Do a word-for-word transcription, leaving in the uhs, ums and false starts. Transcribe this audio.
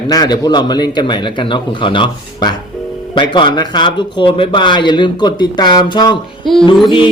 หน้าเดี๋ยวพวกเรามาเล่นกันใหม่แล้วกันเนาะคุณเขาเนาะไป ไปก่อนนะครับทุกคนบ๊ายบายอย่าลืมกดติดตามช่องหนูดี